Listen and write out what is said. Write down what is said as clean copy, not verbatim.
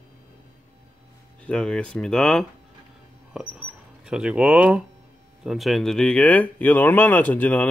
시작하겠습니다. 켜지고 천천히 느리게. 이건 얼마나 전진하는